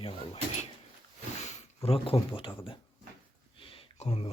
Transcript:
Ya Allah. Bura kombi otağıdır. Kombi.